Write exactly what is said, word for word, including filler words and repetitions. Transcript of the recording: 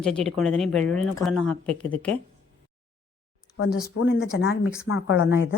ಜಜ್ಜಿ ಇಟ್ಕೊಂಡಿದ್ದೀನಿ. ಬೆಳ್ಳುಳ್ಳಿನೂ ಕೂಡ ಹಾಕಬೇಕು ಇದಕ್ಕೆ. ಒಂದು ಸ್ಪೂನಿಂದ ಚೆನ್ನಾಗಿ ಮಿಕ್ಸ್ ಮಾಡ್ಕೊಳ್ಳೋಣ ಇದು.